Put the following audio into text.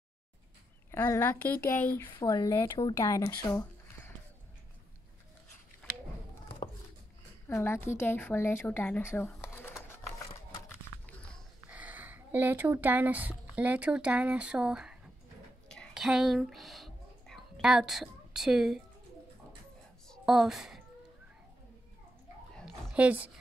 A lucky day for little dinosaur. A lucky day for little dinosaur. Little dinosaur came out of his.